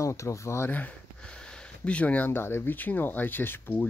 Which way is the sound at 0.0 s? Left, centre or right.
Left.